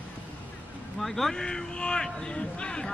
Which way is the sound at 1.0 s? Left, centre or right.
Centre.